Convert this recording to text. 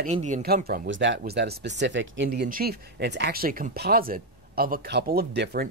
Indian come from? Was that a specific Indian chief? And it's actually a composite of a couple of different